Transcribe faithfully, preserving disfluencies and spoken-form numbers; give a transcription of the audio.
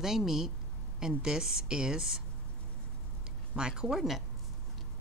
They meet, and this is my coordinate.